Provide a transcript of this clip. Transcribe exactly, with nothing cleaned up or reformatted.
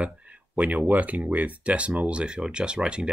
When you're working with decimals, if you're just writing down